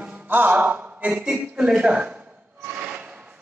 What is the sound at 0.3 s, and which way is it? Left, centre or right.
A man's voice, right.